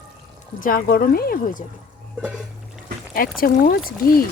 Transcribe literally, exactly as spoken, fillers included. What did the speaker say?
যা গরমে হয়ে যাবে। এক চামচ ঘি।